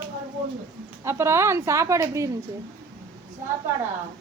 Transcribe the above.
அப்புறம் அந்த சாப்பாடு எப்படி இருந்துச்சு? சாப்பாடா?